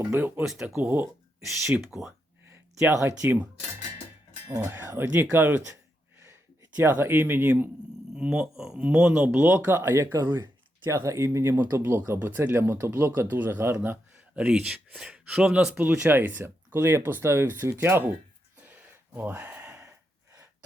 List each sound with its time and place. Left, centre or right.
0.0 s speech: right
0.4 s speech: centre
0.9 s speech: right
1.8 s speech: centre
2.0 s a sound: right
4.5 s speech: right
6.7 s speech: right
8.1 s speech: centre; by 11.5 s right
11.5 s speech: right
11.8 s speech: right
14.3 s speech: centre
15.9 s speech: right
19.1 s speech: right